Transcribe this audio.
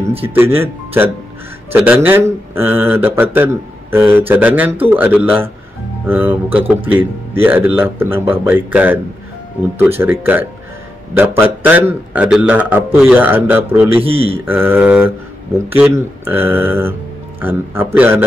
Ceritanya cadangan, dapatan, cadangan tu adalah bukan komplain, dia adalah penambahbaikan untuk syarikat. Dapatan adalah apa yang anda perolehi, mungkin apa yang anda